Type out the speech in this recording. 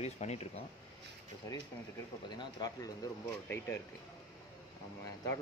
Service பண்ணிகிட்ருக்கோம். இப்போ service பண்ணிட்டு இருக்கிறப்ப பார்த்தீங்கன்னா த்ராட்டில் வந்து ரொம்ப டைட்டாக இருக்குது. நம்ம த்ராட்டில்.